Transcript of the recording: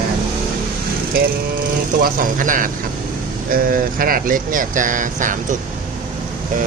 เป็นตัว 2 ขนาดครับ ขนาดเล็กเนี่ยจะ3จุด